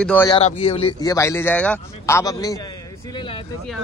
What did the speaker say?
2000 आपकी ये भाई ले जाएगा। आप अपनी।